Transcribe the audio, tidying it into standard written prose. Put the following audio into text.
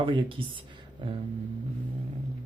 Якісь.